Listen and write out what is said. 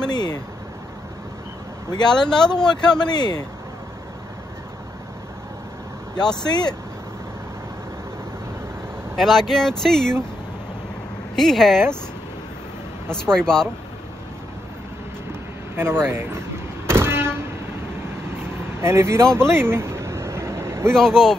In. We got another one coming in. Y'all see it? And I guarantee you, he has a spray bottle and a rag. And if you don't believe me, we're gonna go over.